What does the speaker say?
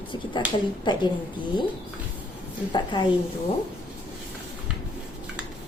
So kita akan lipat dia nanti. Lipat kain tu.